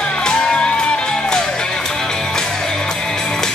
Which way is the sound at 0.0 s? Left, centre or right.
Centre.